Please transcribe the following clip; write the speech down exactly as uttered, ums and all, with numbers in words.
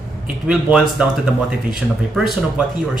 It will boils down to the motivation of a person of what he or